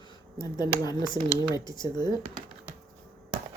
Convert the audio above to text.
നേരത്തെ ബാലൻസ് മീൻ വറ്റിച്ചത്.